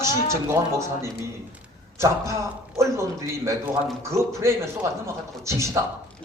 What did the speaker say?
혹시 전광훈 목사님이 좌파 언론들이 매도한 그 프레임에 속아 넘어갔다고 칩시다.